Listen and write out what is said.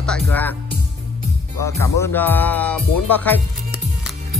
Tại cửa hàng. Và cảm ơn 4 bác khách.